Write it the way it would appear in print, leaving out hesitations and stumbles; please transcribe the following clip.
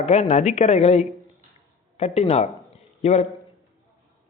நதிக்கரைகளை கட்டினார். இவர்.